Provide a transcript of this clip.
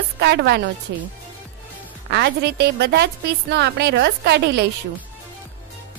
કાઢવાનો છે. આ જ રીતે બધા જ પીસનો આપણે રસ કાઢી લઈશું.